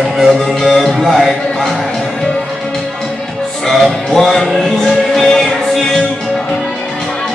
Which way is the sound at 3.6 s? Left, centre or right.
Centre.